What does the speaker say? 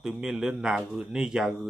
တုၤမ့ၢ်လၢနၤဂုာ်န့ၢ်ယၤဂုာ်